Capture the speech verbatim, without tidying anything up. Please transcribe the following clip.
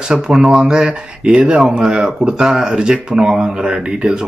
Accept பண்ணுவாங்க, எது அவங்க கொடுத்தா ரிஜெக்ட் பண்ணுவாங்கங்கிற டீட்டெயில்ஸ்.